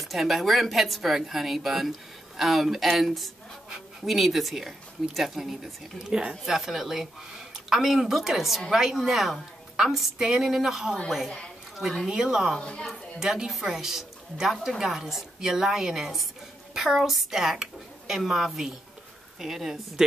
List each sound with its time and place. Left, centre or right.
0.0 s a woman's voice: centre
11.2 s a woman's voice: centre
12.1 s a woman's voice: centre
12.5 s a woman's voice: centre
13.2 s a woman's voice: centre